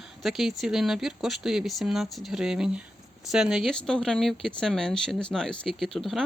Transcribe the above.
Такий цілий набір коштує 18 гривень. Це не є 100 грамівки, це менше. Не знаю, скільки тут грам.